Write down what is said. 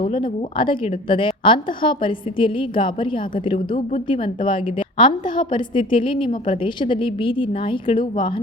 ಸಮತೋಲನವು ಹದಗೆಡುತ್ತದೆ. ಅಂತಹ ಪರಿಸ್ಥಿತಿಯಲ್ಲಿ ಗಾಬರಿಯಾಗದಿರುವುದು ಬುದ್ಧಿವಂತವಾಗಿದೆ. ಅಂತಹ ಪರಿಸ್ಥಿತಿಯಲ್ಲಿ ನಿಮ್ಮ ಪ್ರದೇಶದಲ್ಲಿ ಬೀದಿ ನಾಯಿಗಳು ವಾಹನ.